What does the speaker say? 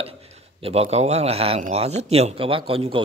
Để báo cáo các bác là hàng hóa rất nhiều, các bác có nhu cầu.